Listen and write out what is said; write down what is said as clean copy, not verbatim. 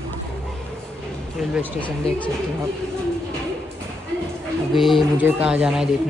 Railway station देख सकते हो आप। अभी मुझे कहाँ जाना है देखना।